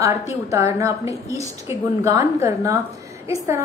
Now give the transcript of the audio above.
आरती उतारना, अपने इष्ट के गुणगान करना, इस तरह।